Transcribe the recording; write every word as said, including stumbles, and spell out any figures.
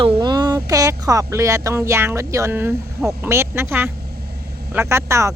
สูงแค่ขอบเรือตรงยางรถยนต์ หก เมตรนะคะ แล้วก็ต่อ